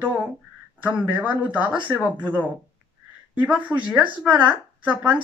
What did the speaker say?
També va notar la seva pudor i va fugir esverat tapant.